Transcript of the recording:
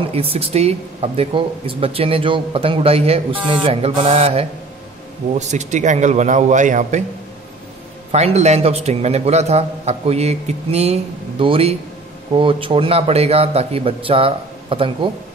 Is 60। अब देखो इस बच्चे ने जो पतंग उड़ाई है उसने जो एंगल बनाया है वो 60 का एंगल बना हुआ है यहाँ पे। Find the length of string, मैंने बोला था आपको ये कितनी डोरी को छोड़ना पड़ेगा ताकि बच्चा पतंग को।